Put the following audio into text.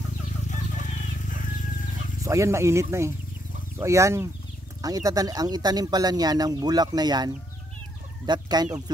So ayan, mainit na eh. So ayan, ang itanim pala niya ng bulak na yan, that kind of